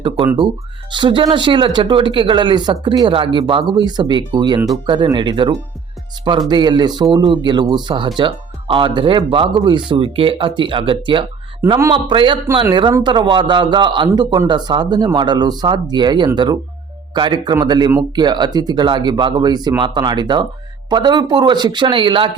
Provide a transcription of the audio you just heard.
ಇಟ್ಟುಕೊಂಡು ಸೃಜನಶೀಲ ಚಟುವಟಿಕೆಗಳಲ್ಲಿ ಸಕ್ರಿಯರಾಗಿ ಭಾಗವಹಿಸಬೇಕು ಎಂದು ಕರೆ ನೀಡಿದರು. ಸ್ಪರ್ಧೆಯಲ್ಲಿ ಸೋಲು ಗೆಲುವು ಸಹಜ, ಆದರೆ ಭಾಗವಹಿಸುವಿಕೆ ಅತಿ ಅಗತ್ಯ. ನಮ್ಮ ಪ್ರಯತ್ನ ನಿರಂತರವಾದಾಗ ಅಂದುಕೊಂಡ ಸಾಧನೆ ಮಾಡಲು ಸಾಧ್ಯ ಎಂದರು. ಕಾರ್ಯಕ್ರಮದಲ್ಲಿ ಮುಖ್ಯ ಅತಿಥಿಗಳಾಗಿ ಭಾಗವಹಿಸಿ ಮಾತನಾಡಿದ ಪದವಿ ಪೂರ್ವ ಶಿಕ್ಷಣ ಇಲಾಖೆ.